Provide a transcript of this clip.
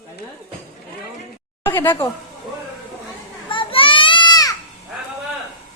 ওকে ডাকো। বাবা।